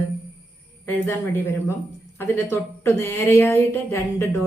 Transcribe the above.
എഴുതാൻ വേണ്ടി വരുമ്പം അതിന്റെ തൊട്ട് നേരെയായിട്ട് രണ്ട്.